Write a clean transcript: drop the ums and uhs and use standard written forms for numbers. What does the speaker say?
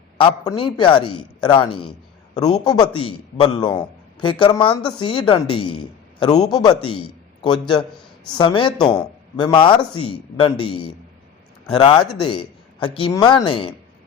اپنی پیاری رانی روپ وتی ولوں فکرمند سی ڈنڈی۔ روپ وتی کجھ سمیں توں بیمار سی ڈنڈی۔ راج دے حکیماں نے۔